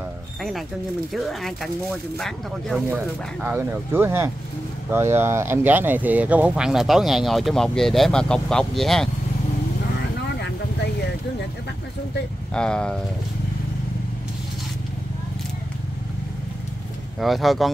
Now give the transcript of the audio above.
Cái này coi như mình chứa, ai cần mua thì mình bán thôi chứ không có người bán. Cái này chứa ha. Rồi em gái này thì cái bổn phận là tối ngày ngồi cho một về để mà cọc cọc vậy ha. Nó làm công ty chủ nhật cái bắt nó xuống tiếp. Rồi thôi con.